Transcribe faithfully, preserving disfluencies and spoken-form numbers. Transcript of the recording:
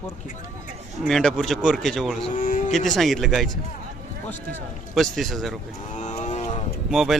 मेंढापूरच्या कोरकेच्या ओळखचं. किती सांगितलं गायचं? पस्तीस. पस्तीस हजार रुपये. मोबाईल.